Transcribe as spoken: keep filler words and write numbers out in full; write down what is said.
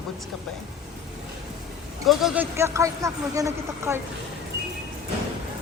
Boots ka pa eh. Go, go, go. Get a cart na. We're gonna get a cart.